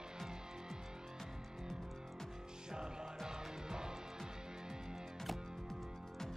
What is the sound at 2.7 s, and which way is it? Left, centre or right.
Music, centre.